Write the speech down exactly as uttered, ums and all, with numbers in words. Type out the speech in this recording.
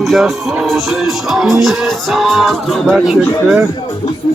I macie krew.